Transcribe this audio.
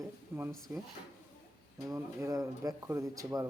মানুষকে এবং এরা ব্যাক করে দিচ্ছে বারবার।